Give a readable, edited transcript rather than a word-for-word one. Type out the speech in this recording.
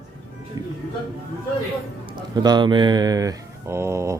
그 다음에.